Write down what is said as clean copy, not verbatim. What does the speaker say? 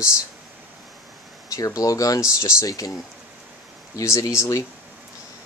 To your blowguns, just so you can use it easily.